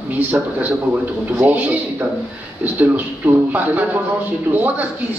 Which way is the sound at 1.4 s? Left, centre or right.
Right.